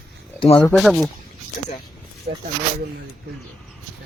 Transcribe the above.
তোমার পেশাবো।